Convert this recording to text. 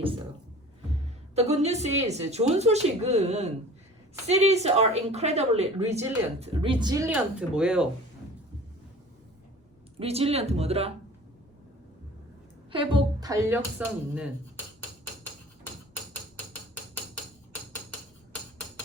있어요. The good news is, 좋은 소식은 cities are incredibly resilient. Resilient 뭐예요? Resilient 뭐더라? 회복 탄력성 있는.